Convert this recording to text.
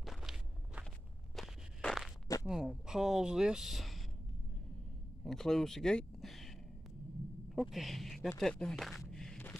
I'm gonna pause this and close the gate. Okay, got that done.